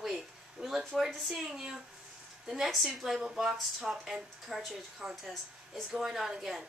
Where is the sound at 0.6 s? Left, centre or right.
Centre.